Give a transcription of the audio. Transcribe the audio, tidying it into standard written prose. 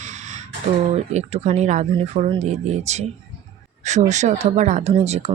তো একটুখানি রাঁধুনি ফোড়ন দিয়ে দিয়েছি, সর্ষে অথবা রাঁধুনি যে কোনো।